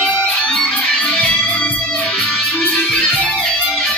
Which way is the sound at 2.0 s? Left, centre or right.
Centre.